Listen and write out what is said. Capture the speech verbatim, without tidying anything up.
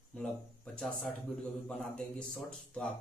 मतलब पचास साठ वीडियो भी बना देंगे शॉर्ट्स तो आप।